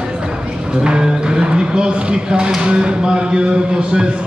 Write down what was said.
Ryblikowski, Kaiser, Margiel, Rokoszewski.